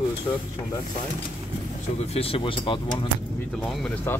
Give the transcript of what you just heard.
To the surface on that side. So the fissure was about 100 meter long when it started.